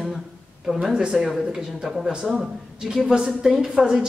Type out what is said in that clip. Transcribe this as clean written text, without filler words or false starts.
Pelo menos esse Ayurveda que a gente está conversando, de que você tem que fazer.